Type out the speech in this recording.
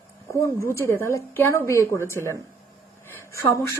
কোন রুচিতে? তাহলে কেন বিয়ে করেছিলেন? সমস্যা।